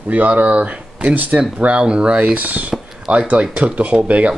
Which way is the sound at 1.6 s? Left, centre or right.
Right.